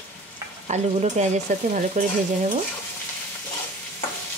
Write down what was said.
আলুগুলো পেঁয়াজের সাথে ভালো করে ভেজে নেব।